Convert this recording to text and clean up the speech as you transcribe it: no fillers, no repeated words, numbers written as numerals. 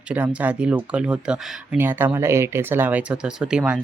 Actually आमचं आधी local होतं आणि आता आम्हाला एअरटेलचं लावायचं होतं. सो ते माणसं.